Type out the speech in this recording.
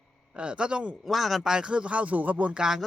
ก็ต้องว่ากันไปเข้าสู่กระบวนการ